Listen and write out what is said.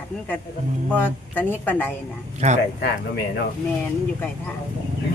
มันก็บ่สนิทปานใดนะ ครับ ไก่ทางเนาะแม่เนาะ แม่นมันอยู่ไกลทาง